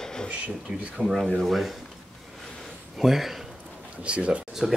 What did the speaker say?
Oh shit, dude, he's coming around the other way. Where? I just see that. So